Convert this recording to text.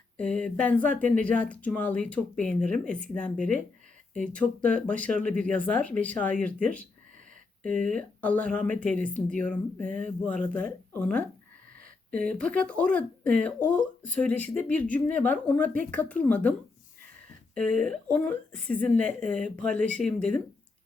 Ben zaten Necati Cumalı'yı çok beğenirim eskiden beri. Çok da başarılı bir yazar ve şairdir. Allah rahmet eylesin diyorum bu arada ona. Fakat o söyleşide bir cümle var. Ona pek katılmadım. Onu sizinle paylaşayım dedim.